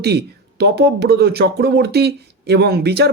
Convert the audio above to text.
তপব্রত চক্রবর্তী এবং বিচার।